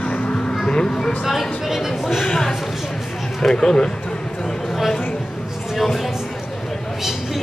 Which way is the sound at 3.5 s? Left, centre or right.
Centre.